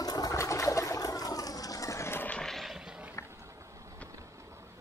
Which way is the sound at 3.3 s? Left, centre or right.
Right.